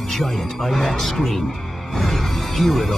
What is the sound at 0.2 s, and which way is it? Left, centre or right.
Speech, centre.